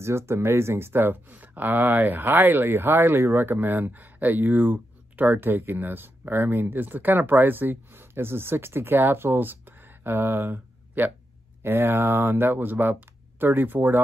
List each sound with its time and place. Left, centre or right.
0.0 s speech: right